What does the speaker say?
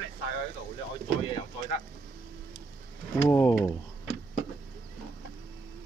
晒喺度，你愛載嘢又載得。哇！